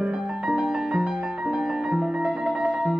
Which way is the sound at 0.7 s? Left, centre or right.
Centre.